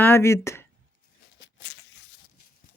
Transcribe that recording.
Від.